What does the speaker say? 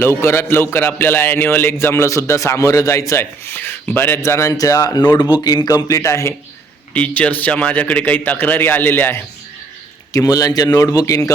लवकरात लवकर आपल्याला ॲन्युअल एक्झामला सुद्धा सामोरं जायचं आहे. बऱ्याच जणांच्या नोटबुक इनकम्प्लीट आहे. टीचर्सच्या माझ्याकडे काही तक्रारी आलेल्या आहे की मुलांच्या नोटबुक.